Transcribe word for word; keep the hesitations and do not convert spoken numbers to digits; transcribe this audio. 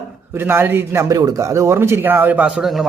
ഒരു നാല് digit number കൊടുക്കുക. അത് ഓർമ്മിച്ചിരിക്കണം. ആ ഒരു പാസ്വേഡ് നിങ്ങൾ.